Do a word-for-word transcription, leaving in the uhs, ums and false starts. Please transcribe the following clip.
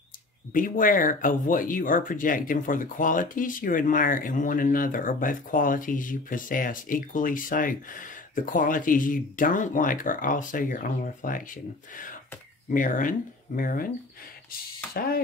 Beware of what you are projecting, for the qualities you admire in one another are both qualities you possess. Equally so, the qualities you don't like are also your own reflection. Mirren, Mirren. So.